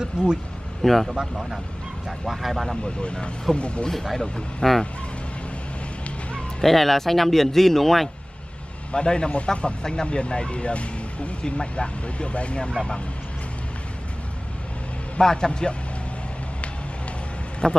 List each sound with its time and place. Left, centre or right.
0.0 s speech: right
0.8 s speech: centre
2.0 s speech: centre
2.8 s speech: left
4.6 s a man's voice: left
6.6 s speech: centre
8.9 s speech: left
15.1 s a man's voice: left
17.6 s a man's voice: left